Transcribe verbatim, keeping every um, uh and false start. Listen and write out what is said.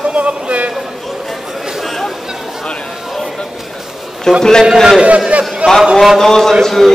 존플랭크 박원호 선수.